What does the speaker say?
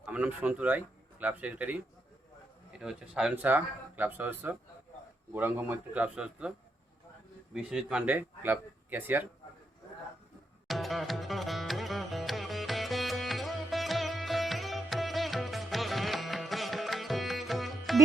আমার নাম সন্তু রায়, club secretary. এটা হচ্ছে সায়ন শাহ, ক্লাব সদস্য। গৌরাঙ্গ মৈত্র, ক্লাব সদস্য। Biswajit Pandey, club cashier.